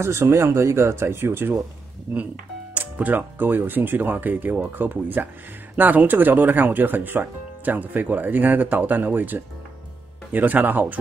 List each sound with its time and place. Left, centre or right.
0.0 s speech: right
2.7 s speech: right